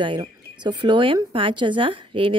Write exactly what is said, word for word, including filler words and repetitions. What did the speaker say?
ஆயிரும். So phloem பேச்சஸாக radial.